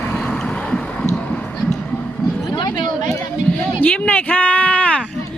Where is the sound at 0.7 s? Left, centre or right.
Centre.